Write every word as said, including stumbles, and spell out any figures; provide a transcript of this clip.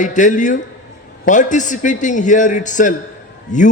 I tell you, participating here itself, you.